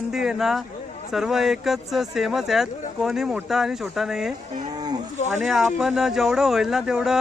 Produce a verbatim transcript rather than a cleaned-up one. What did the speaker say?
नंदी आहे ना, सर्व एकच सेमच आहेत, कोणी मोठा आणि छोटा नाही आहे. आणि आपण जेवढं होईल ना तेवढं.